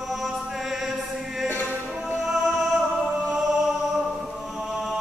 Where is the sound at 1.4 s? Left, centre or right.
Left.